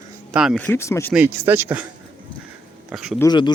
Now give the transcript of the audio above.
Там і хліб смачний, і тістечка. Так що дуже-дуже.